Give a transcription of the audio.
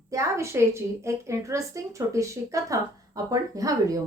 त्याविषयीची एक इंटरेस्टिंग छोटीशी कथा आपण ह्या व्हिडिओ.